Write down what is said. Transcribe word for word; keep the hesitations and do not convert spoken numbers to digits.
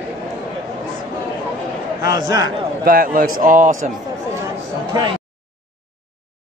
How's that? That looks awesome. Okay.